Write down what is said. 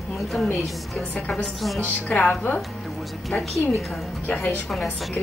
Muita mesmo, porque você acaba se tornando escrava da química, porque a raiz começa a crescer.